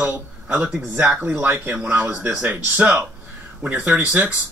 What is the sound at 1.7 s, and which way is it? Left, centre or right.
Speech, centre.